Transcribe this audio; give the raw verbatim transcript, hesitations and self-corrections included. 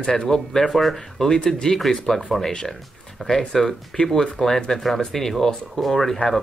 N SAIDs will therefore lead to decreased plug formation. Okay, so people with Glanzmann thrombasthenia who also who already have a